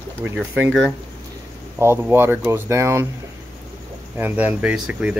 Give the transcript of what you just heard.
With your finger, all the water goes down, and then basically